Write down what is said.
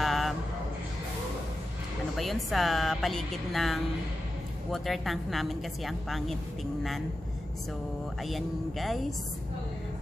Ano ba yun, sa paligid ng water tank namin kasi ang pangit tingnan. So, ayan guys.